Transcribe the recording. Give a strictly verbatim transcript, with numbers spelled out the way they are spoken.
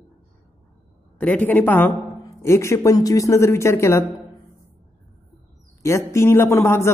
तर या ठिकाणी पहा, एकशे पंचवीसनं जर विचार केलात या तिन्हीला पण भाग जातो.